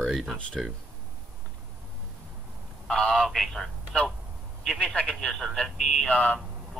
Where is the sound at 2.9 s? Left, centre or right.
Centre.